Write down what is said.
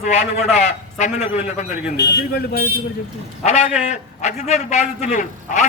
వాళ్ళు కూడా సమ్మెలోకి వెళ్ళడం జరిగింది. అలాగే అగ్రిగోల్డ్ బాధితులు.